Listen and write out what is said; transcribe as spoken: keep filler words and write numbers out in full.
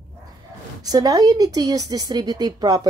So now you need to use distributive property.